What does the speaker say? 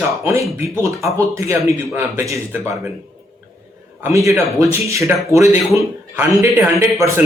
অনেক বিপদ আপদ থেকে আপনি বেঁচে যেতে পারবেন। আমি যেটা বলছি সেটা করে দেখুন, 100-এ 100%।